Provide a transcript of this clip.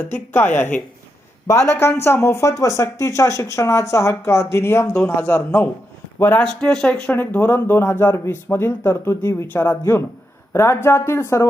काय आहे? बालकांचा मोफत व सक्तीच्या शिक्षणाचा हक्क अधिनियम 2009 व राष्ट्रीय शैक्षणिक धोरण 2020 मधील तरतुदी विचारात घेऊन राज्यातील सर्व.